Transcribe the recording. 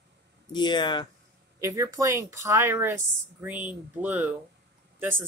Yeah. If you're playing Pyrus Green Blue, this is